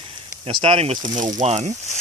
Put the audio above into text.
Now, starting with the mill 1,